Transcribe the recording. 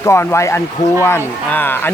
ก่อนวัยอันควร อัน